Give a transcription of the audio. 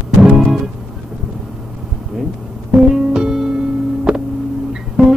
Okay.